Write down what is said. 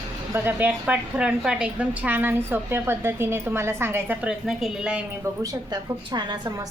बघा, back part, front part एकदम छान आणि सोप्या पद्धतीने तुम्हाला सांगायचा प्रयत्न केलेला आहे मी. बघू शकता, खूप छान असं मस्त.